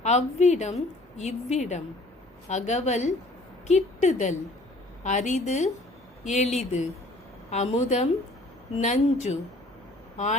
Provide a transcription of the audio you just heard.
அவ்விடம் இவ்விடம். அகவல் கிட்டுதல். அரிது எளிது. அமுதம் நஞ்சு.